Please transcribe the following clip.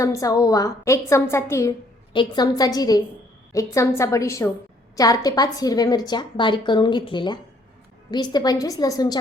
चमचा ओवा, 1 चमचा तीळ, 1 चमचा जिरे, 1 चमचा बडीशोप, 4 ते 5 हिरव्या मिरच्या बारीक करून घेतलेल्या, 20 ते 25 लसूणच्या.